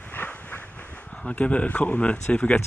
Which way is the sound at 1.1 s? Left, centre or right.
Left.